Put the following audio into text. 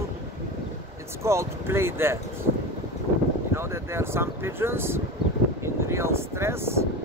It's called play dead. You know that there are some pigeons in real stress.